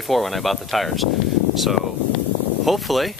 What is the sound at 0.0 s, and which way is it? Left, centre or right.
Speech, centre.